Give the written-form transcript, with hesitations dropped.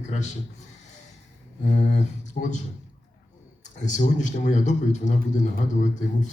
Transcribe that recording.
Краще. Отже, сьогоднішня моя доповідь, вона буде нагадувати мультфільм.